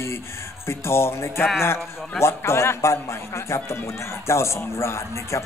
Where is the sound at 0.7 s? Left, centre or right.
Left.